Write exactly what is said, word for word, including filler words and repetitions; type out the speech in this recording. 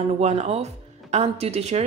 One off, and two t-shirts.